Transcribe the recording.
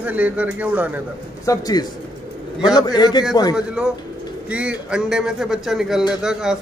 से लेकर के उड़ाने तक सब चीज, मतलब एक एक पॉइंट समझ लो कि अंडे में से बच्चा निकलने तक।